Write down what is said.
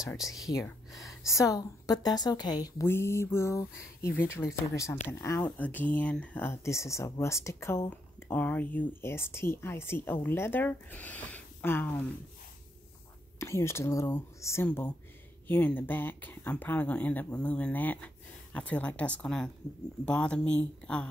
Inserts here. So, but that's okay. We will eventually figure something out. Again, this is a Rustico, Rustico leather. Here's the little symbol here in the back. I'm probably going to end up removing that. I feel like that's going to bother me.